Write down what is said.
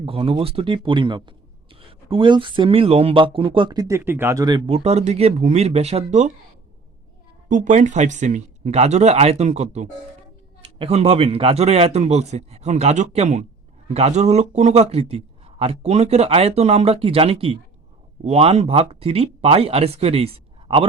ঘনবস্তুটির পরিমাপ 12 সেমি লম্বা কোণকাকৃতি একটি গাজরের বোটার দিকে ভূমির ব্যাসার্ধ 2.5 সেমি। গাজরের আয়তন কত? এখন ভাবেন, গাজরের আয়তন বলছে, এখন গাজর কেমন? গাজর হলো কোণকাকৃতি, আর কোণকের আয়তন আমরা কি জানি কি? 1/3 পাই আর স্কোয়ার এইচ। আবার।